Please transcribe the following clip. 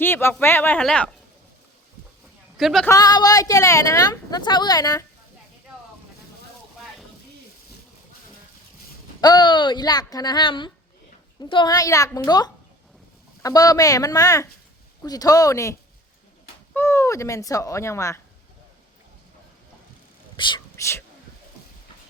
คีบออกแปะไว้หั้นแล้ว ขึ้นไปขอเอาเว้ยเจ๊แหล่นะฮะ นำสาวเอื้อยนะ เออ อีหลักหั้นนะหำ มึงโทรหาอีหลักมึงดู เอาเบอร์แม่มันมา กูสิโทรนี่ โอ้ จะแม่นสอหยังวะ